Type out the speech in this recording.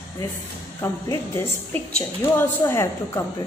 We complete this picture. You also have to complete.